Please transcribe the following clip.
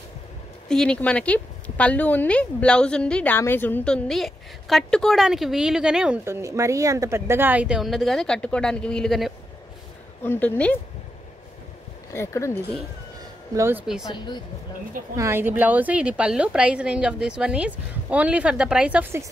దీనికి మనకి పళ్ళు ఉంది, బ్లౌజ్ ఉంది, డ్యామేజ్ ఉంటుంది, కట్టుకోవడానికి వీలుగానే ఉంటుంది. మరీ అంత పెద్దగా అయితే ఉండదు కానీ కట్టుకోవడానికి వీలుగానే ఉంటుంది. ఎక్కడుంది ఇది బ్లౌజ్ పీస్? ఇది బ్లౌజ్, ఇది పళ్ళు. Price range of this one is only for the price of six.